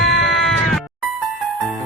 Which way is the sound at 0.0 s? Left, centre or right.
Centre.